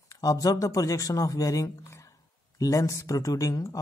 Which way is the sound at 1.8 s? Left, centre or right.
Left.